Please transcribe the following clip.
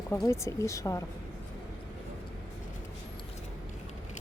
Рукавиці і шарф.